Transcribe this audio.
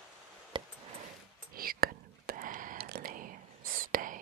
You can barely stay.